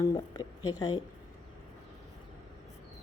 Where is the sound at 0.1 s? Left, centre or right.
Centre.